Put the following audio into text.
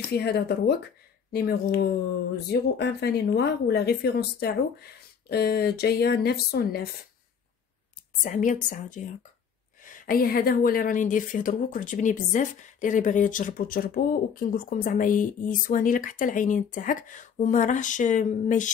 في هذا دروك numéro 01 فاني noir، و la référence تاعو جاية 909، 909 جاية هكا. اي هذا هو اللي راني ندير فيه دروك وعجبني بزاف. اللي راهي باغية تجربوا تجربوا، وكي نقول لكم زعما يسواني لك حتى العينين تاعك وما راهش ما.